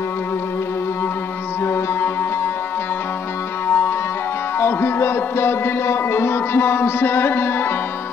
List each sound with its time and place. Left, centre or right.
1.6 s music: left
3.6 s music: left